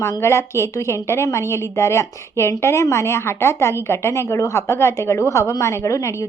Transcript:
ಮಂಗಳ, ಕೇತು ಎಂಟನೇ ಮನೆಯಲ್ಲಿದ್ದಾರೆ. ಎಂಟನೇ ಮನೆ ಹಠಾತ್ತಾಗಿ ಘಟನೆಗಳು, ಅಪಘಾತಗಳು, ಅವಮಾನಗಳು ನಡೆಯುತ್ತೆ.